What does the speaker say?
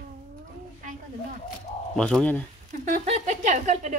Anh có được không? Bỏ xuống như này. Trời có.